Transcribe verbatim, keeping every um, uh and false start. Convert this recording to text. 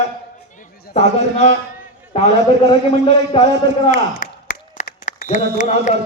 सागरनं. टाळ्या तर करा की मंडळी, टाळ्या तर करा. ज्यांना दोन हजार.